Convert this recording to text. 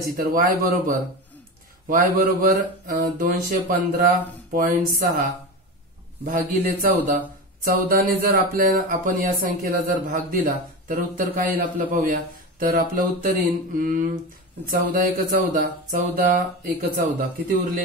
तर वाय बरोबर 215.6 भागिले 14. 14ने जर आपण या संख्येला जर भाग दिला तर उत्तर काय येईल आपलं पाहूया. तर आपलं उत्तर येईल 14 1 14, 14 1 14, किती उरले?